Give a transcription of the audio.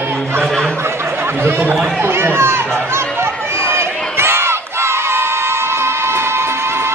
He's at the line for one shot.